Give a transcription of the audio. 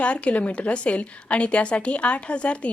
Kilometre असेल आणि त्यासाठी 8,300.